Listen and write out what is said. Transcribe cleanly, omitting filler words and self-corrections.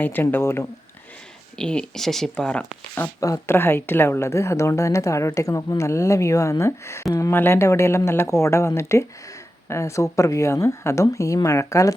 ആയിട്ടുണ്ട് പോലും ഈ ശശിപ്പാറ. അത്ര ഹൈറ്റിലാണ് ഉള്ളത്. അതുകൊണ്ട് തന്നെ താഴോട്ടേക്ക് നോക്കുമ്പോൾ നല്ല വ്യൂ ആണ്. മലേന്റെ അവിടെയെല്ലാം നല്ല കോട വന്നിട്ട് സൂപ്പർ വ്യൂ ആണ്. അതും ഈ മഴക്കാലത്ത്.